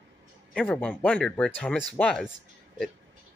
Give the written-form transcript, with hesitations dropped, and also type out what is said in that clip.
Everyone wondered where Thomas was.